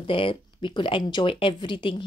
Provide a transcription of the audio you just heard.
There we could enjoy everything.